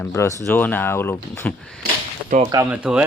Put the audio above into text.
Brush જોવો ને, આ ઓલો તો કામે તો.